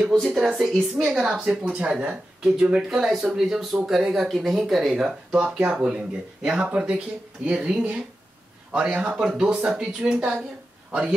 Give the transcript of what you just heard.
उसी तरह से इसमें अगर आपसे पूछा जाए कि geometrical isomerism show करेगा कि नहीं करेगा, तो आप क्या बोलेंगे? यहां पर देखिए ये रिंग है और यहां पर दो सब्स्टिट्यूएंट आ गया और ये।